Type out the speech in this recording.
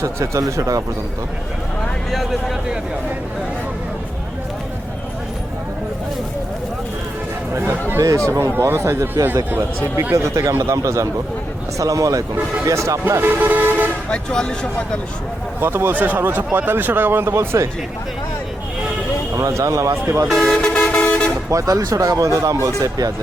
4600 টাকা পর্যন্ত। একটা ফ্রেশ এবং বড় সাইজের পেঁয়াজ দেখতে পাচ্ছি। বিক্রেতা থেকে আমরা দামটা জানবো। আসসালামু আলাইকুম, পেঁয়াজটা আপনার? ভাই 4400 4500। কত বলছে? সর্বোচ্চ 4500 টাকা পর্যন্ত বলছে। আমরা জানলাম আজকে বাজারে 4500 টাকা পর্যন্ত দাম বলছে পেঁয়াজের।